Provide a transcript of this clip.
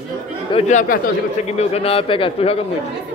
Eu te dar o cartãozinho pra você seguir meu canal e pegar, tu joga muito.